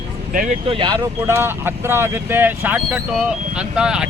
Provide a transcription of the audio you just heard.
ದಯವಿಟ್ಟು ಯಾರು ಕೂಡ ಹತ್ರ ಆಗುತ್ತೆ, ಶಾರ್ಟ್ ಕಟ್ಟು ಅಂತ.